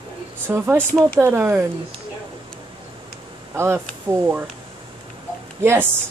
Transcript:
So if I smelt that iron, I'll have 4. Yes!